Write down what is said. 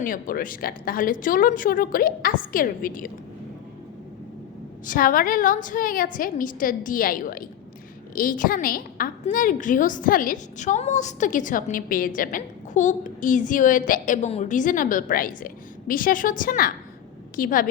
পুরস্কার। তাহলে চলুন শুরু করি আজকের ভিডিও। সাভারে লঞ্চ হয়ে গেছে মিস্টার ডিআইওয়াই। এইখানে আপনার গৃহস্থালির সমস্ত কিছু আপনি পেয়ে যাবেন খুব ইজি ওয়েতে এবং রিজনেবল প্রাইসে। বিশ্বাস হচ্ছে না? কিভাবে?